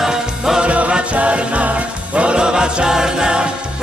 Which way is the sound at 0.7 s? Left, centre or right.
Right.